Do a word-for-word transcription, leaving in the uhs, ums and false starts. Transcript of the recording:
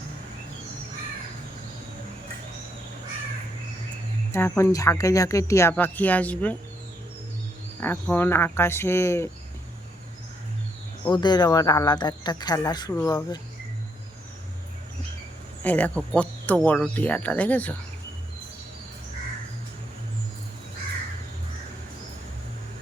এখন ঝাঁকে ঝাঁকে টিয়া পাখি আসবে। এখন আকাশে ওদের আবার আলাদা একটা খেলা শুরু হবে। এই দেখো কত বড় টিয়াটা, দেখেছো?